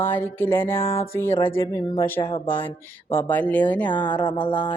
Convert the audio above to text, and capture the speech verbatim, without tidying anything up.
ബാരിക് ലനാ ഫീ റജബിൻ വശഅബാൻ വബല്ലിഗ്നാ റമളാൻ.